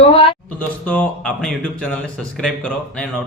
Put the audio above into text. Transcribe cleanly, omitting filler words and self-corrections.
તો દોસ્તો, આપણી યુટ્યુબ ચેનલને સબસ્ક્રાઇબ કરો અને.